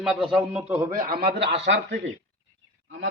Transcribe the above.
মাদ্রাসা উন্নত হবে আমাদের আশার থেকে।